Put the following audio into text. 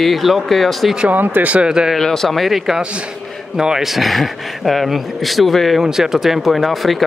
Y lo que has dicho antes de las Américas, no es. Estuve un cierto tiempo en África.